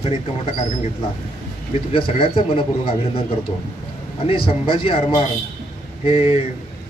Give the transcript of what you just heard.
इतका मोठा कार्यक्रम घेतला. मी तुमच्या सगळ्यांचं मनपूर्वक अभिनंदन करतो. आणि संभाजी आरमार हे.